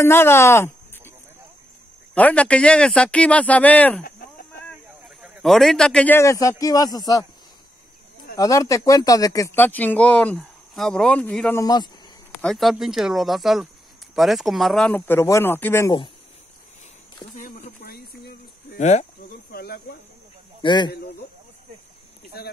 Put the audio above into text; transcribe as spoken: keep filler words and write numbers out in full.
Nada. Ahorita que llegues aquí vas a ver. Ahorita que llegues aquí vas a, a darte cuenta de que está chingón. Cabrón, mira nomás. Ahí está el pinche lodazal. Parezco marrano, pero bueno, aquí vengo. ¿No se llama por ahí, señor? Este, ¿Eh? Rodolfo, al agua. Eh. El lodo.